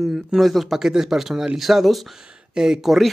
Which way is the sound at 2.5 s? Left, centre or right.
Centre.